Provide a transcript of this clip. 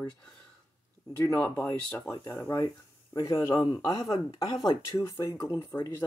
Do not buy stuff like that, alright? Because I have like two fake Golden Freddies.